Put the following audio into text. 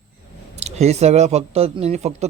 हे सगळं फक्त आणि फक्त.